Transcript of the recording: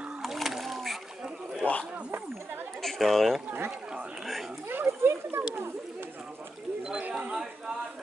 Ouah. Tu fais rien.